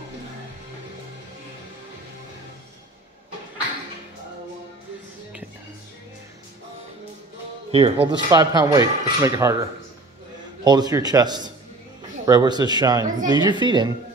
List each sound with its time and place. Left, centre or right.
7.7 s speech: right
10.6 s speech: centre